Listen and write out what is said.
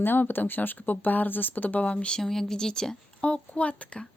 Po tę książkę, bo bardzo spodobała mi się, jak widzicie, okładka.